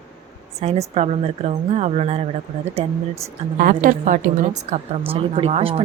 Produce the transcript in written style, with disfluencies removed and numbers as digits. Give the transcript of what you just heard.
Sinus problem இருக்கிறவங்க அவ்வளோ நேரம் விடக்கூடாது. 10 மினிட்ஸ் அந்த மாதிரி. ஆஃப்டர் 40 மினிட்ஸ்க்கு அப்புறமா சளி பிடிக்கும்.